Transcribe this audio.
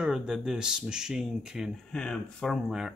That this machine can have firmware.